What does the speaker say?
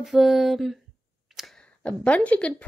A bunch of good